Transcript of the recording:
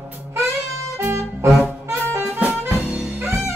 (no speech)